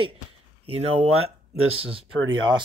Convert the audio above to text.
You know what? This is pretty awesome.